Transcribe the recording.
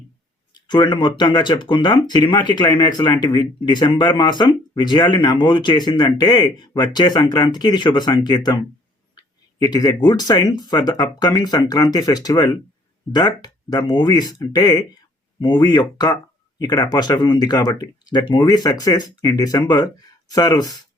చూడండి, మొత్తంగా చెప్పుకుందాం. సినిమాకి క్లైమాక్స్ లాంటి డిసెంబర్ మాసం విజయాల్ని నమోదు చేసిందంటే వచ్చే సంక్రాంతికి ఇది శుభ సంకేతం. It is a good sign for the upcoming Sankranti festival that the movie's, అంటే మూవీ యొక్క, ఇక్కడ అపాస్ట్రఫీ ఉంది కాబట్టి, that movie success in December serves.